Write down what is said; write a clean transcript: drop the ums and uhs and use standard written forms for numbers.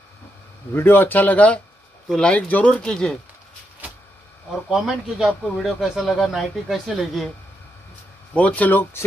Video अच्छा लगा तो लाइक ज़रूर कीजिए और कमेंट कीजिए आपको वीडियो कैसा लगा, नाइटी कैसे लगी। बहुत से लोग।